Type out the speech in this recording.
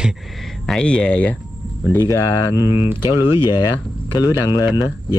ấy về á, mình đi ra kéo lưới về á, cái lưới đăng lên á.